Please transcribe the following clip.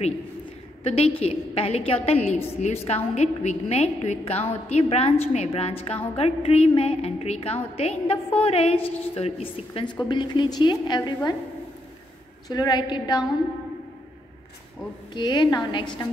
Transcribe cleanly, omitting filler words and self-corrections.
Tree. तो देखिए पहले क्या होता है, लीव्स। लीव्स कहाँ होंगे? ट्विग में। ट्विग कहाँ होती है? ब्रांच में। ब्रांच कहाँ होगा? ट्री में। एंड ट्री कहाँ होते हैं? In the forest. तो इस सीक्वेंस को भी लिख लीजिए एवरीवन। चलो write it down. Okay, now next हम।